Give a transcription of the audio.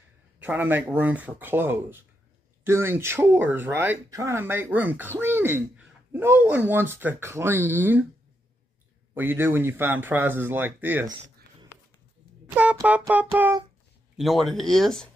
Trying to make room for clothes. Doing chores, right? Trying to make room. Cleaning. No one wants to clean. What you do when you find prizes like this? Ba, ba, ba, ba. You know what it is?